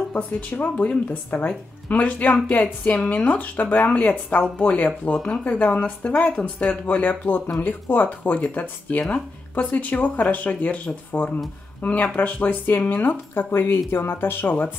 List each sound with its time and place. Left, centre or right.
0.1 s speech: left
6.7 s speech: left